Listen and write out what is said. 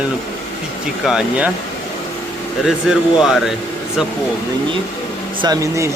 Підтікання. Резервуари заповнені. Самі нижні.